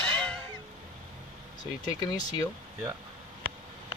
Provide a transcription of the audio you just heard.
So you take a new seal. Yeah.